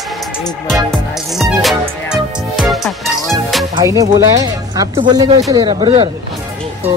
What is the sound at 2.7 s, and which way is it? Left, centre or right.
Music, centre.